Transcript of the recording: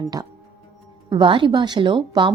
వారి భాషలో పాము.